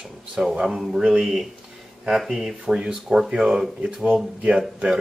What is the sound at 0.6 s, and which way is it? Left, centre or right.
Speech, centre.